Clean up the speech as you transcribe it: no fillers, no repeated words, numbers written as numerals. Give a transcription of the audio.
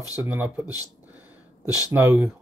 And then I put the snow